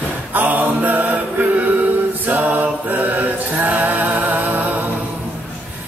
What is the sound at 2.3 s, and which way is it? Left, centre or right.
Music, right.